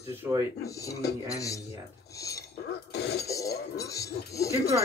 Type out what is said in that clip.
Destroy any enemy yet. Keep trying.